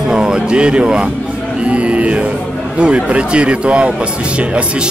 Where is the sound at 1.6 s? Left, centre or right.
Right.